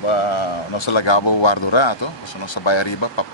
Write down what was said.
Nos a laga bo warda un rato, pasobra nos a bai ariba pa.